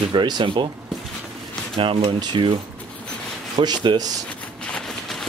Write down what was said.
It's very simple. Now I'm going to push this.